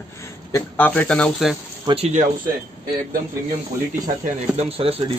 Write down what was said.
એક આ પેટર્ન આવશે. પછી જે આવશે એ એકદમ પ્રીમિયમ ક્વોલિટી સાથે અને એકદમ સરસ.